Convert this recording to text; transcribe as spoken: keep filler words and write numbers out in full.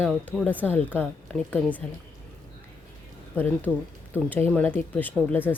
थोडासा हलका आणि कमी झाला. परंतु तुमच्याही मनात एक प्रश्न उरलाच.